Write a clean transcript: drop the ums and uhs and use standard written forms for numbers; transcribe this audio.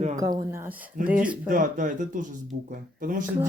Да. У нас. Ну, ДСП. Да, это тоже с бука. Потому что